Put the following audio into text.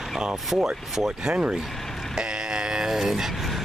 Fort Henry. And